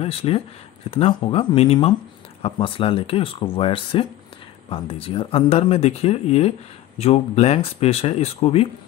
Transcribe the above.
इसलिए जितना होगा मिनिमम आप मसाला लेके उसको वायर से बांध दीजिए। और अंदर में देखिए ये जो ब्लैंक स्पेस है इसको भी।